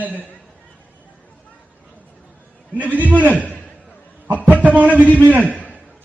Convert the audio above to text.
என்ன விதிமீறல்? அப்பட்டமான விதிமீறல்.